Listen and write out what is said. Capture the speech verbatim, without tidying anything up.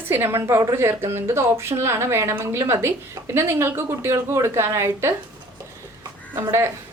Cinnamon powder ചേർക്കുന്നുണ്ട്. ഇത് ഓപ്ഷണലാണ്, വേണമെങ്കിലും മതി. പിന്നെ നിങ്ങൾക്ക് കുട്ടികൾക്ക് കൊടുക്കാനായിട്ട് നമ്മുടെ